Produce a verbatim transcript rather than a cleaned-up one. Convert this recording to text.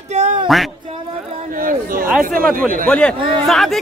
ऐसे मत बोलिए, बोलिए शादी।